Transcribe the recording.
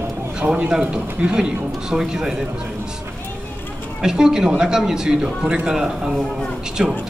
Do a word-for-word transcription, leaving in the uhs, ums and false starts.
顔になるというふうに思う、そういう機材でございます。飛行機の中身については、これからあの機長の